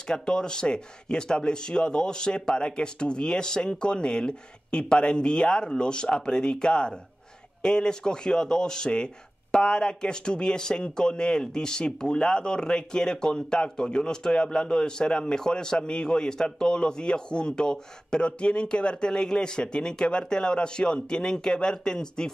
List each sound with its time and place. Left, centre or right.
0.1 s speech: centre